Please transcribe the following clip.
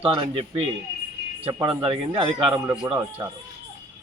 చెప్పి చెప్పడం జరిగింది. అధికారంలోకి కూడా వచ్చారు.